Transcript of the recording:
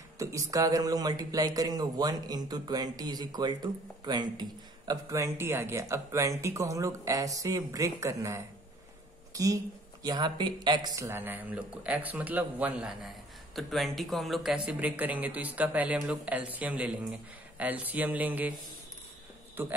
तो इसका अगर हम लोग मल्टीप्लाई करेंगे 1 into 20 is equal to 20। अब 20 आ गया। अब 20 को हम लोग ऐसे ब्रेक करना है कि यहाँ पे x लाना है हम लोग को, x मतलब 1 लाना है। तो 20 को हम लोग कैसे ब्रेक करेंगे, तो इसका पहले हम लोग एलसीएम ले लेंगे, एलसीएम लेंगे तो।